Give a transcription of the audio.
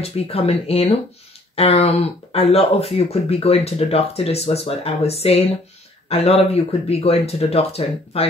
To be coming in. A lot of you could be going to the doctor. This was what I was saying. A lot of you could be going to the doctor and find